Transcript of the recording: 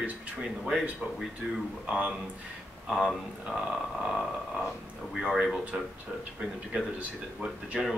Between the waves, but we do we are able to bring them together to see that what the general